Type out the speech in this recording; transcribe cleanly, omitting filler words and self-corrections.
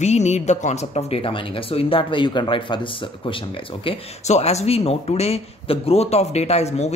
We need the concept of data mining, guys. So in that way you can write for this question, guys. Okay, so as we know today, the growth of data is moving.